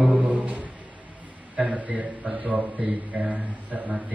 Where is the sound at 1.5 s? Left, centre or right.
Right.